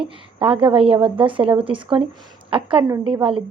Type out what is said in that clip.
రాఘవయ్య వద్ద సెలవు తీసుకొని అక్కడి నుండి వాళ్ళిద్దరూ.